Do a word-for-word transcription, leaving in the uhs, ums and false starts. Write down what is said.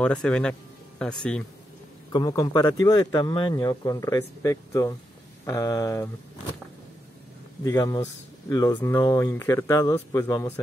Ahora se ven así. Como comparativa de tamaño con respecto a, digamos, los no injertados, pues vamos a